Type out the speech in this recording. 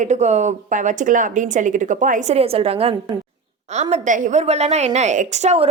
வச்சுக்கலாம் அப்படின்னு சொல்லிக்கிட்டு இருக்கப்போ ஐஸ்வர்யா சொல்கிறாங்க, ஆமத்த இவர் வரலனா என்ன, எக்ஸ்ட்ரா ஒரு